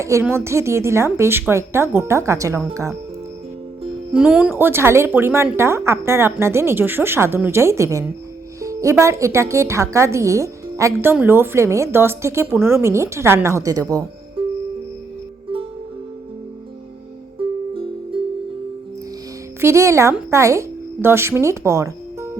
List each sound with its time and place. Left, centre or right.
0.0 s a woman's voice: centre
4.1 s a woman's voice: centre
17.7 s music: centre
19.6 s a woman's voice: centre